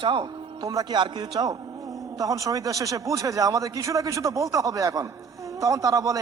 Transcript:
চাও? তোমরা কি আর কিছু চাও? তখন শহীদরা শেষে বুঝে যে আমাদের কিছু না কিছু তো বলতে হবে এখন। তখন তারা বলে,